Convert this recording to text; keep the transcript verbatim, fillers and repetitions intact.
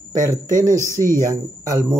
Pertenecían al